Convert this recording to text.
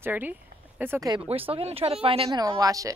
Dirty? It's okay, but we're still going to try to find it and then we'll wash it.